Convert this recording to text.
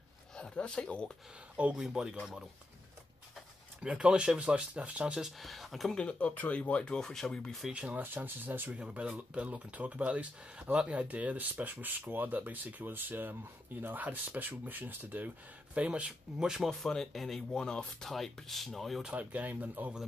Did I say Orc? Ogryn Bodyguard model. We have Colonel Schaefer's Last Chances. I'm coming up to a White Dwarf, which I will be featuring in Last Chances now, so we can have a better look and talk about these. I like the idea, this special squad that basically was, you know, had special missions to do. Very much, much more fun in a one-off type scenario type game than over the